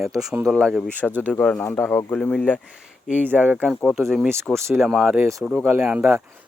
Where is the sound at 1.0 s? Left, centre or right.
Centre.